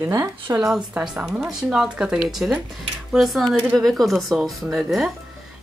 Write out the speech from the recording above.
Eline. Şöyle al istersen bunu. Şimdi alt kata geçelim. Burası dedi bebek odası olsun dedi.